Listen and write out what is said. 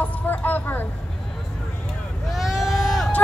Forever.